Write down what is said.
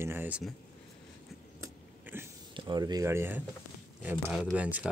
है इसमें और भी गाड़ियाँ हैं। यह भारत बेंज का।